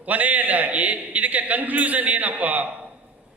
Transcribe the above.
ಕೊನೆಯದಾಗಿ ಇದಕ್ಕೆ ಕನ್ಕ್ಲೂಷನ್ ಏನಪ್ಪ?